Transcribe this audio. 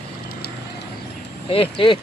Hehe.